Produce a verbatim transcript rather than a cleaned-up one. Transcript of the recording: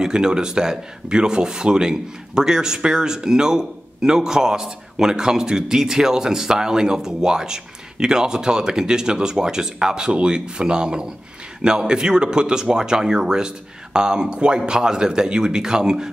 You can notice that beautiful fluting. Breguet spares no, no cost when it comes to details and styling of the watch. You can also tell that the condition of this watch is absolutely phenomenal. Now, if you were to put this watch on your wrist, I'm quite positive that you would become